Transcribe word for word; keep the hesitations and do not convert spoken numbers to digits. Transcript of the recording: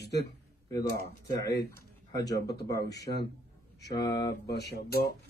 جدد، بضاعة تاع عيد، حاجة بالطبع والشان، شابة شابة.